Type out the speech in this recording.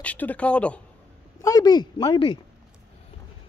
To the car though. Maybe, maybe.